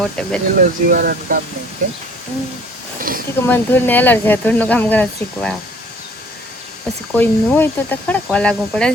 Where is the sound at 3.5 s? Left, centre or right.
Centre.